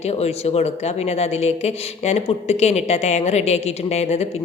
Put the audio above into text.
ഒഴിച്ച് കൊടുക്കുക. പിന്നെ അത് അതിലേക്ക് ഞാൻ പുട്ടുക്കേനിട്ടാ തേങ്ങ റെഡിയാക്കിയിട്ടുണ്ടായിരുന്നത്. പിന്നെ.